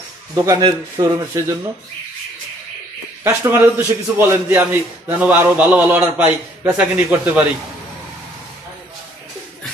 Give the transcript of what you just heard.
দোকানের শোরুমের, সেজন্য কাস্টমারের উদ্দেশ্যে কিছু বলেন যে আমি যেন আরো ভালো ভালো অর্ডার পাই, বেচাকিনি করতে পারি।